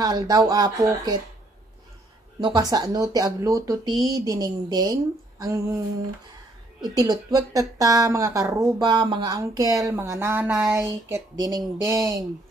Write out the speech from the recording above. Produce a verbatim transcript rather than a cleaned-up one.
Aldaw apo ket no kasano ti agluto ti dinengdeng. Ang itilutwek tata mga karuba, mga angkel, mga nanay, ket dinengdeng.